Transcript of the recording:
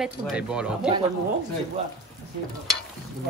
Mé bon, alor, ok.